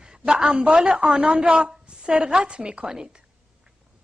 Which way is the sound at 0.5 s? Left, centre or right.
Right.